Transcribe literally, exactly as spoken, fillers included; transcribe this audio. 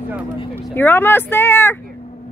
You're almost there.